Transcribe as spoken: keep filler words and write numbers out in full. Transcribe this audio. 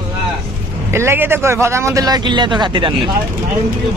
এর লাগে তো কই প্রধানমন্ত্রীর লগে কিনলে তো খাতির আনলে।